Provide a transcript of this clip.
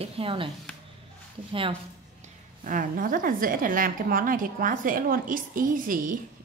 Tiếp theo này, tiếp theo. À, nó rất là dễ để làm cái món này thì quá dễ luôn. It's easy.